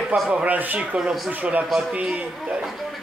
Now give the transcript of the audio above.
El Papa Francisco no puso la patita.